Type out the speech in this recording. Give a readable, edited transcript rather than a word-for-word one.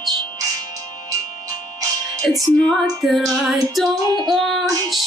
It's not that I don't want.